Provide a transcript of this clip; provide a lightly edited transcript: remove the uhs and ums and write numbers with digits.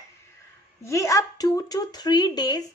ये आप 2 to 3 days